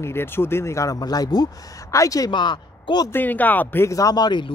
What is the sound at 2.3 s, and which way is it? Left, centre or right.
Speech, left.